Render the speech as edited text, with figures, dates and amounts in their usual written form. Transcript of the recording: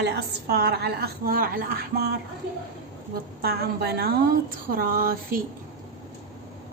على أصفر على أخضر على أحمر، والطعم بنات خرافي.